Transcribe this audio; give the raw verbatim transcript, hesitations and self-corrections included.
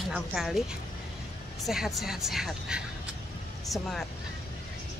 Enam kali. Sehat, sehat, sehat. Semangat.